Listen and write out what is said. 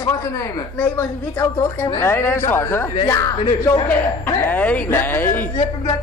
Zwarte nemen. Nee, maar wit ook toch? Nee, zwart, hè? Ja, zo. Nee. Je hebt hem net.